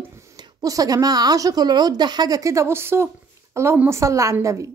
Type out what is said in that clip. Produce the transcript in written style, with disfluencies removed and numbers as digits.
بصوا يا جماعة، عاشق العود ده حاجة كده، بصوا اللهم صل على النبي.